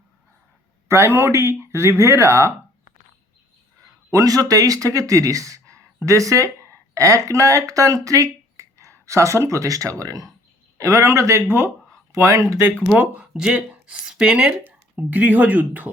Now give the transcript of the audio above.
প্রাইমো D Rivera 1923 থেকে 30 দেশে একনায়কতান্ত্রিক শাসন প্রতিষ্ঠা করেন। এবার আমরা দেখব, পয়েন্ট দেখব যে স্পেনের গৃহযুদ্ধ।